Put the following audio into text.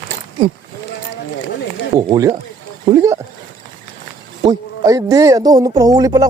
Oh, huli nga. Huli nga. Uy, ay di. Ano pala, huli pala.